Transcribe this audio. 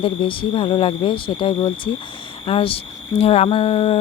বেশি ভালো লাগবে সেটাই বলছি। আর আমার।